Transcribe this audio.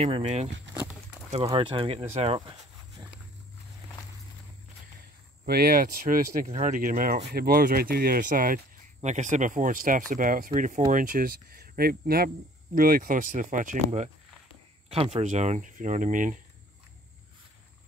Cameraman, I have a hard time getting this out. But yeah, it's really stinking hard to get them out. It blows right through the other side. Like I said before, it stops about 3 to 4 inches. Right, not really close to the fletching, but comfort zone, if you know what I mean.